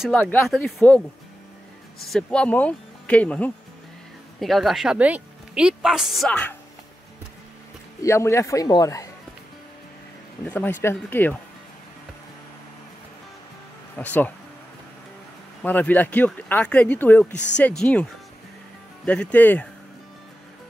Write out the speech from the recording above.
Lagarta de fogo. Se você pôr a mão, queima, viu? Tem que agachar bem e passar. E a mulher foi embora. A mulher tá mais perto do que eu. Olha só. Maravilha. Aqui eu acredito eu que cedinho deve ter.